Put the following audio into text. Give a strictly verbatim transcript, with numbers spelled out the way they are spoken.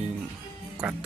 Quatro.